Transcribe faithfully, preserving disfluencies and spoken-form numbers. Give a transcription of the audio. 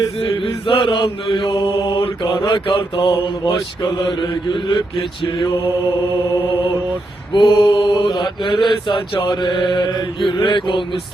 Bizler anlıyor kara kartal, başkaları gülüp geçiyor. Bu dertlere sen çare, yürek olmuş.